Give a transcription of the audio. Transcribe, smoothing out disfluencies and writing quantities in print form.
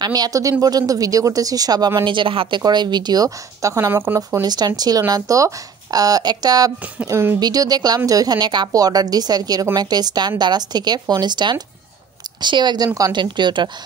আমি এতদিন পর্যন্ত ভিডিও করতেছি সব আমার নিজের হাতে করাই ভিডিও, তখন আমার কোনো ফোন স্ট্যান্ড ছিল না। তো একটা ভিডিও দেখলাম যে ওইখানে এক আপু অর্ডার দিছে আর কি এরকম একটা স্ট্যান্ড দারাজ থেকে, ফোন স্ট্যান্ড। সেও একজন কন্টেন্ট ক্রিয়েটর।